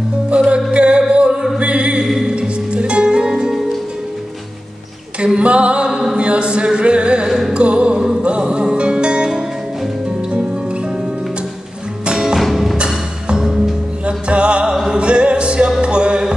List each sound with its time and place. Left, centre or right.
0.4 s music: right
2.0 s music: centre
2.3 s music: right
5.2 s female singing: right
6.1 s a sound: right
7.2 s music: centre
7.5 s music: right
12.1 s music: centre
12.4 s music: centre
12.7 s music: right
14.0 s music: right